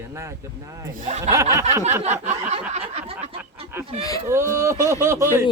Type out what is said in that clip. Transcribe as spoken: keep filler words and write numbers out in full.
ยหน้าจนได้นะ โอ้ย